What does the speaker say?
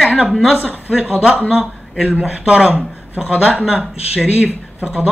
إحنا بنثق في قضائنا المحترم، في قضائنا الشريف، في قضاء.